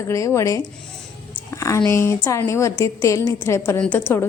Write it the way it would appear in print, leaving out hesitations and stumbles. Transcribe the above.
सगळे वडे आणि चाळणीवरती तेल निथळेपर्यंत थोडं.